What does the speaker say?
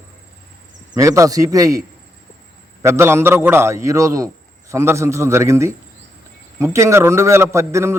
మిగతా సిపిఐ పెద్దలందరూ కూడా ఈరోజు సందర్శించడం జరిగింది. ముఖ్యంగా 2018.